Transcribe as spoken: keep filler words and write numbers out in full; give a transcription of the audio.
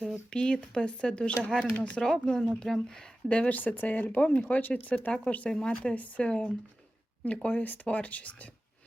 Підписи дуже гарно зроблено. Прям дивишся цей альбом і хочеться також займатися якоюсь творчістю.